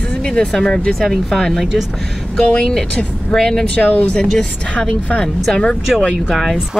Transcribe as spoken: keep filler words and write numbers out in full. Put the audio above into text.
This is gonna be the summer of just having fun, like just going to random shows and just having fun. Summer of joy, you guys.